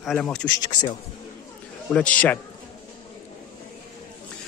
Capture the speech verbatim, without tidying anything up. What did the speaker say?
على ما تكساو ولاد الشعب.